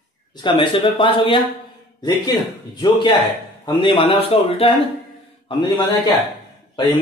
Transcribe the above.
इसका मैसूर 5 हो गया। लेकिन जो क्या है हमने माना उसका उल्टा है ना, हमने ये माना क्या है?